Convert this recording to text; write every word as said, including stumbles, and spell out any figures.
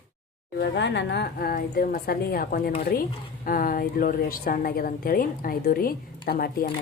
ಇವಾಗ ನಾನು ಇದು ಮಸಾಲೆ ಹಾಕೊಂಡೆ ನೋಡ್ರಿ. ಇದು ನೋಡ್ರಿ ಎಷ್ಟು ಸಣ್ಣ ಆಗ್ಯದ ಅಂತೇಳಿ. ಇದು ರೀ ಟಮಾಟಿ.